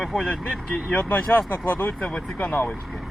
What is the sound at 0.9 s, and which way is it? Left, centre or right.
Speech, left.